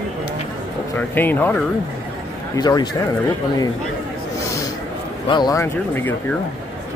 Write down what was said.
Oh, sorry, Kane Hodder. He's already standing there. Whoop, let me. A lot of lines here. Let me get up here.